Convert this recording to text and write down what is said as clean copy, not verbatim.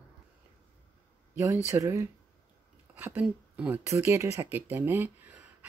연수를 화분 두 개를 샀기 때문에.